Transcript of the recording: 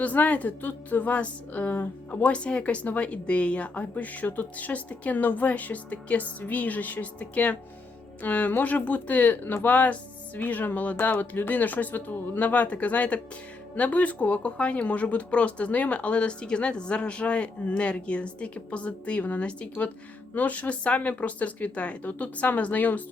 Тут, знаєте, тут у вас або ось якась нова ідея, або що тут щось таке нове, щось таке свіже, щось таке. Може бути нова, свіжа, молода от людина, щось от нове таке, знаєте, не обов'язково кохання, може бути просто знайоме, але настільки, знаєте, заражає енергія, настільки позитивно, настільки от, ну, що ви самі просто розквітаєте. От тут саме знайомство.